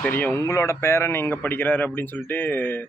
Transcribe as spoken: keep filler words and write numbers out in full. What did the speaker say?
தெரியும். உங்களோட பேரன் எங்கே படிக்கிறாரு அப்படின்னு சொல்லிட்டு.